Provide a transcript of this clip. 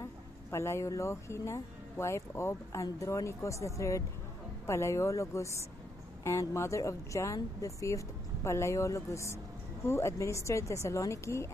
Palaiologina, wife of Andronikos III Palaiologos and mother of John V Palaiologos, who administered Thessaloniki.